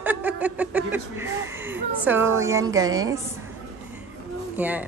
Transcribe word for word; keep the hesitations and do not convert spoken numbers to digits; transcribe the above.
So, yan guys. Yan.